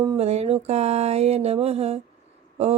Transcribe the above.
रेणुकाय नमः.